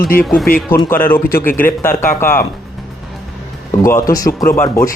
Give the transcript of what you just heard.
দিয়ে কুপিয়ে খুন করার অভিযোগে গ্রেপ্তার কাকা। গত শুক্রবার।